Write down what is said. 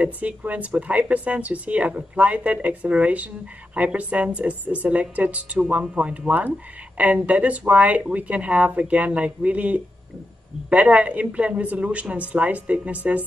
That sequence with HyperSense. You see I've applied that acceleration. HyperSense is selected to 1.1, and that is why we can have again like really better implant resolution and slice thicknesses.